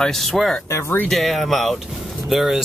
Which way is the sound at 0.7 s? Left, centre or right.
Left.